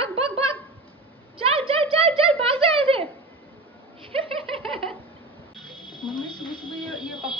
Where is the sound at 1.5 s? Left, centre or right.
Centre.